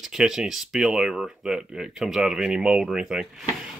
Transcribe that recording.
To catch any spillover that comes out of any mold or anything.